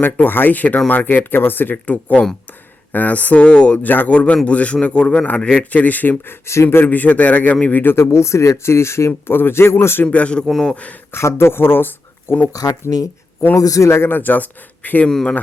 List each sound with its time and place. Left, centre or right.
0.0 s a man's voice: left; by 3.8 s centre
3.8 s a man's voice: left
6.5 s a man's voice: left
7.9 s speech: left
10.1 s a man's voice: left
10.4 s a man's voice: centre
11.1 s speech: left
13.6 s a man's voice: left
14.1 s speech: left
15.1 s a man's voice: centre